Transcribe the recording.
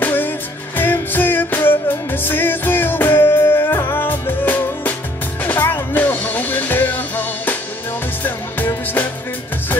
Words, empty promises will wear. I know, we know, when all is done, there is nothing to say.